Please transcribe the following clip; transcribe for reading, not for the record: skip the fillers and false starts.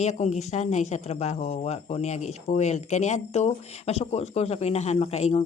Iya kong gisanay sa trabaho, wa ko niya gi-spoiled. Kaniadto masuko ko sa akong inahan, makaingon.